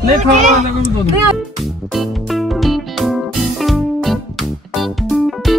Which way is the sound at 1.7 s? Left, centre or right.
Centre.